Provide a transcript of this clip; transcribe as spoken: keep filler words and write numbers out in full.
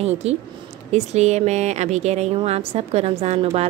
नहीं की, इसलिए मैं अभी कह रही हूँ आप सबको रमज़ान मुबारक।